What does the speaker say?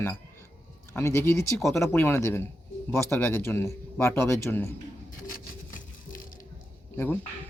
না। আমি দেখিয়ে দিচ্ছি কতটা পরিমাণে দেবেন বস্তার ব্যাগের জন্যে বা টবের জন্যে। দেখুন।